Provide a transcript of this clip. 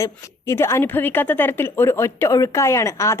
ഇത് അനുഭവിക്കാത്ത തരത്തിൽ ഒരു ഒറ്റ ഒഴുക്കായാണ്.